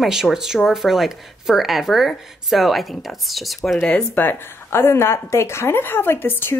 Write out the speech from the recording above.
My shorts drawer for like forever. So I think that's just what it is. But other than that, they kind of have like this two